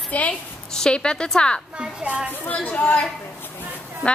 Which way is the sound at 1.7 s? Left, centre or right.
Centre.